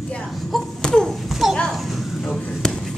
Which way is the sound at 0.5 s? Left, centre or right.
Centre.